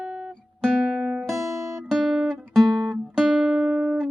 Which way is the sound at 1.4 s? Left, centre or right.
Right.